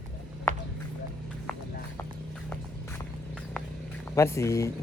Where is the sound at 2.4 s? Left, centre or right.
Centre.